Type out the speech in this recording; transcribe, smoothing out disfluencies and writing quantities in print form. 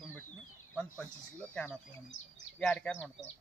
ತುಂಬಿಟ್ಟಿನಿ. ಒಂದು 25 kilo can ಆಗ್ತದೆ ನಮ್ಗೆ. ಎರಡು ಕ್ಯಾನ್ ಹೊಂಡ್ತಾವೆ.